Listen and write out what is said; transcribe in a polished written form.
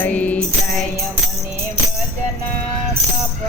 લઈ જાય. મને વ્રજના.